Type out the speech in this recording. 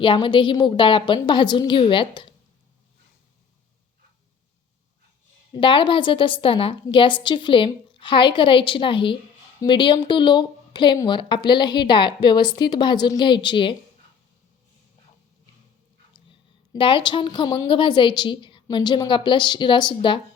यामध्ये ही मूग डाळ आपण भाजून घेऊयात. डाळ भाजत असताना गॅसची फ्लेम हाय करायची नाही, medium to low फ्लेमवर आपल्याला ही डाळ व्यवस्थित भाजून घ्यायची आहे. डाळ छान खमंग भाजायची, म्हणजे मग आपला शिरासुद्धा.